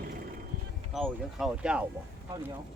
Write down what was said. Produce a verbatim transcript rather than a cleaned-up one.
ข้าวยังข้าวเจ้าบ่ ข้าวเหนียว